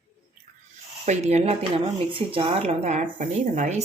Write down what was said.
இப்போ இது எல்லாத்தையும் நம்ம மிக்சி ஜாரில் வந்து ஆட் பண்ணி இதை நைஸ்.